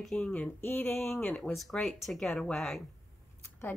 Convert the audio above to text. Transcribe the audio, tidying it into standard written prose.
And eating, and it was great to get away. But